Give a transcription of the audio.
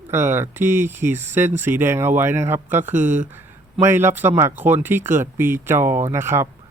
ที่ขีดเส้นสีแดงเอาไว้นะครับ ก็คือ ไม่รับสมัครคนที่เกิดปีจอนะครับ